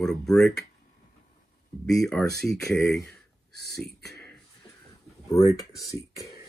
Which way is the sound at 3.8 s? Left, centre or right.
Left.